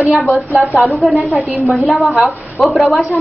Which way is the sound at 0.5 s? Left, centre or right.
Right.